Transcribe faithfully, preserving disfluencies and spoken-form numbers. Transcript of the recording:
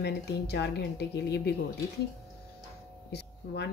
मैंने तीन चार घंटे के लिए भिगो दी थी। इस वन।